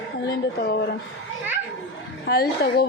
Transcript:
ಅಲ್ಲಿಂದ ತಗೊಬರೋಣ, ಅಲ್ಲಿ ತಗೋ.